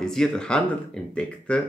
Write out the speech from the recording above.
Handel entdeckt.